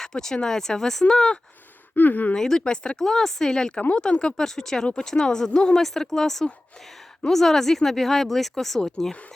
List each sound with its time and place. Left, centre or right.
0.0 s speech: centre
2.0 s speech: left
2.3 s speech: centre